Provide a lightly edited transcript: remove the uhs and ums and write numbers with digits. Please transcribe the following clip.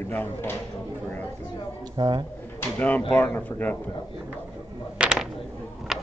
Your dumb partner forgot that. Huh? Your dumb partner forgot that.